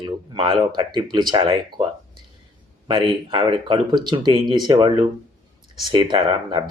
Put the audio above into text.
మాలో పట్టింపులు చాలా ఎక్కువ. మరి ఆవిడ కడుపొచ్చుంటే ఏం చేసేవాళ్ళు? సీతారాం.